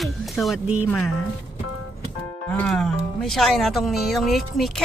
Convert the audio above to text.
สวัสดีหมา ไม่ใช่นะตรงนี้ ตรงนี้มีแค่